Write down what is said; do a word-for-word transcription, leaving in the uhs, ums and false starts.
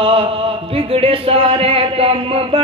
बिगड़े सारे कम।